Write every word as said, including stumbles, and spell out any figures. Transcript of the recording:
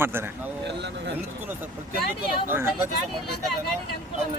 ಮಾಡ್ತಾರೆ. ನಾವು ಎಲ್ಲದಕ್ಕೂ ಸರ್, ಪ್ರತಿಯೊಂದಕ್ಕೂ ನಾವು ಕನ್ನಡ ಕೆಲಸ ಮಾಡ್ಬೇಕಾದ್ರೆ ನಾವು.